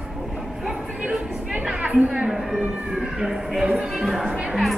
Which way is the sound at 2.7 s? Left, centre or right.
Centre.